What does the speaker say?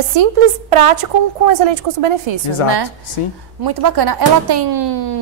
Simples, prático, com excelente custo-benefício, né? Sim. Muito bacana. Ela tem